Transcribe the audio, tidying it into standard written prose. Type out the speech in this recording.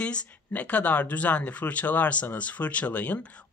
Siz ne kadar düzenli fırçalarsanız fırçalayın,